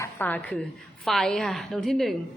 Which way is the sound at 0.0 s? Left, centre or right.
Centre.